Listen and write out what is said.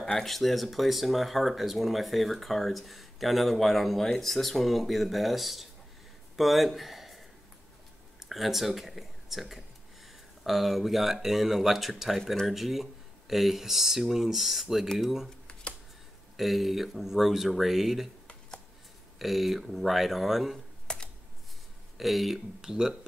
Actually has a place in my heart as one of my favorite cards. Got another white on white, so this one won't be the best, but that's okay. It's okay. We got an electric type energy, a Hisuian Sliggoo, a Roserade, a Rhydon, a Blip.